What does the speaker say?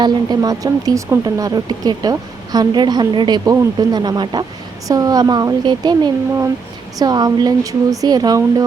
అంటే మాత్రం తీసుకుంటున్నారు టికెట్. 100 ఎబో ఉంటుందన్నమాట. సో మామూలుగా అయితే మేము సో ఆవులను చూసి రౌండ్.